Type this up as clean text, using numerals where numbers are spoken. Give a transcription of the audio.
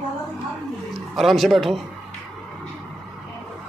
आराम से बैठो।